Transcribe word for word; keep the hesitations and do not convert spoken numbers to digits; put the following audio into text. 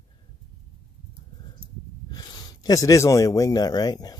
Yes, it is only a wing nut, right?